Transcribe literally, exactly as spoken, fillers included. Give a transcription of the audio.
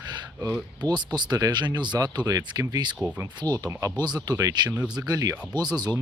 Е, По спостереженню за турецьким військовим флотом або за Туреччиною взагалі, або за зоною.